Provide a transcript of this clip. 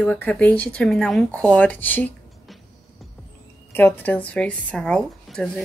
Eu acabei de terminar um corte, que é o transversal.